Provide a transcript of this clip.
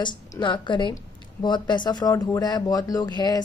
ना करें। बहुत पैसा फ्रॉड हो रहा है, बहुत लोग हैं।